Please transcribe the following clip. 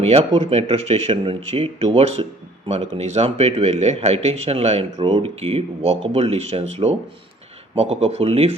Miyapur metro station నుంచి towards మనకు నిజాంపేట్ వెళ్ళే high tension line రోడ్కి వాకబుల్ డిస్టెన్స్లో మాకు ఒక ఫుల్లీ